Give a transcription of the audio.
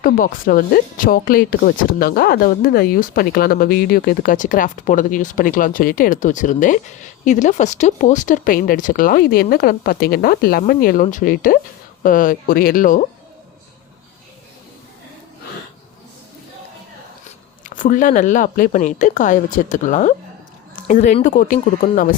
பாக்ஸில் வந்து சாக்லேட்டுக்கு வச்சுருந்தாங்க. அதை வந்து நான் யூஸ் பண்ணிக்கலாம், நம்ம வீடியோக்கு எதுக்காச்சும் கிராஃப்ட் போடுறதுக்கு யூஸ் பண்ணிக்கலாம்னு சொல்லிட்டு எடுத்து வச்சுருந்தேன். இதில் first poster paint அடிச்சுக்கலாம். இது என்ன கலர்னு பார்த்தீங்கன்னா லெமன் எல்லோன்னு சொல்லிட்டு ஒரு எல்லோ. ஃபுல்லாக நல்லா அப்ளை பண்ணிவிட்டு காய வச்சு எடுத்துக்கலாம். இது ரெண்டு கோட்டிங் கொடுக்கணும்னு அவசியம்.